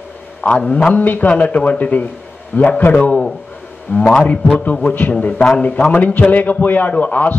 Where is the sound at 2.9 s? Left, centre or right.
Left.